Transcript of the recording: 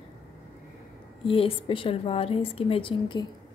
ये इस पे शलवार है इसकी मैचिंग की।